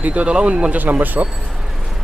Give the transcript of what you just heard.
দ্বিতীয় তলা, 49 নম্বর শপ।